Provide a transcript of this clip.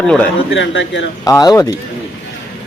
പറഞ്ഞൂടെ? 62ആക്കിയാലോ? ആ, അത് മതി.